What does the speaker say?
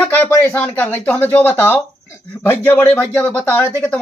काय परेशान कर रही, तो हमें जो बताओ। भैया, बड़े भैया बता रहे थे कि तुम।